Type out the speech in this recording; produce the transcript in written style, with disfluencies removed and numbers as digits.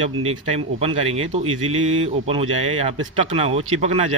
जब next time open करेंगे तो इजीली ओपन हो जाए, यहाँ पे स्टक ना हो, चिपक ना जाए।